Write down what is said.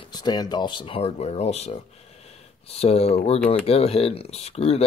standoffs and hardware also. So we're going to go ahead and screw